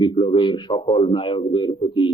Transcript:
বিপ্লবের সফল নায়কদের প্রতি।